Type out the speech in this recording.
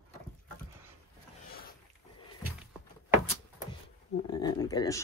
And I'm going to